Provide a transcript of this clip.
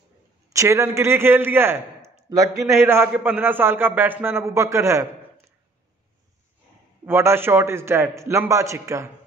6 run के लिए खेल दिया है। लग ही नहीं रहा कि 15 साल का बैट्समैन अबू बकर है। What a shot is that, लंबा छक्का।